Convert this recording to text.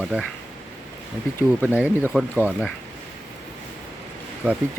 ดนะ พี่จูไปไหนก็มีแต่คนกอดนะ กอดพี่จ